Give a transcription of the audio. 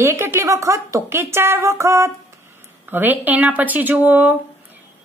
2 કેટલી વખત? તો કે 4 વખત. હવે એના પછી જુઓ.